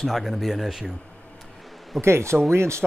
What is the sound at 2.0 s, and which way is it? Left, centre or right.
Speech, right.